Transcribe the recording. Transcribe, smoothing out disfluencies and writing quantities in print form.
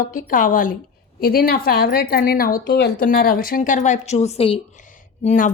కావాలి. ఇది నా ఫేవరెట్ అని నవ్వుతూ వెళ్తున్న రవిశంకర్ వైపు చూసి.